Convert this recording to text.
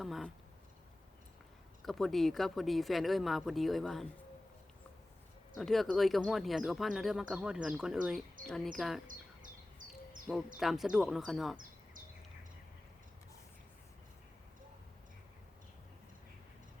มา ก็พอดีแฟนเอ้ยมาพอดีเอ้ยว่าหั่น ลางเทื่อก็เอ้ยก็ฮอดเฮือนก็พัน ลางเทื่อมันก็ฮอดเฮือนก่อนเอ้ย อันนี้ก็บ่ตามสะดวกเนาะค่ะเนาะ